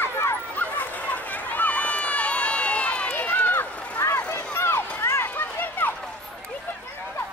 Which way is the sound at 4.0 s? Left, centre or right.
Left.